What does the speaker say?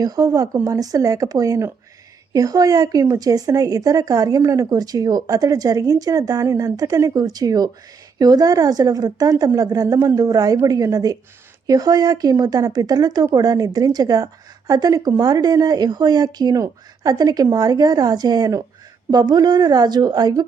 యెహోవాకు మనస్సు లేకపోయెను. యెహోయాకీము చేసిన ఇతర కార్యములను గూర్చియు అతడు జరిగించిన దానినంతటిని గూర్చియు యూదారాజుల వృత్తాంతముల గ్రంథమందు వ్రాయబడి ఉన్నది. యెహోయాకీము తన పితరులతో కూడా నిద్రించగా అతని కుమారుడైన యెహోయాకీను అతనికి మారుగా రాజాయెను. బబులోను రాజు ఐగుప్తు.